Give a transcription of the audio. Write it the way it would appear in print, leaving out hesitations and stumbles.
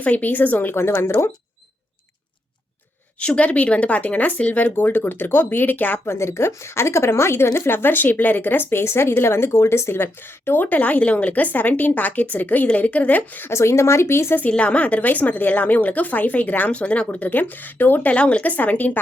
5 pieces உங்களுக்கு வந்து வந்துடும். சுகர் பீட் வந்து பார்த்தீங்கன்னா சில்வர் கோல்டு கொடுத்துருக்கோம். பீடு கேப் வந்துருக்கு. அதுக்கப்புறமா இது வந்து ஃப்ளவர் ஷேப்பில் இருக்கிற ஸ்பேசர். இதில் வந்து கோல்டு சில்வர். டோட்டலாக இதில் உங்களுக்கு 17 பேக்கெட்ஸ் இருக்குது. இதில் இருக்கிறது ஸோ இந்த மாதிரி பீசஸ் இல்லாமல் அதர்வைஸ் மற்றது எல்லாமே உங்களுக்கு 5 5 கிராம்ஸ் வந்து நான் கொடுத்துருக்கேன். டோட்டலாக உங்களுக்கு 17.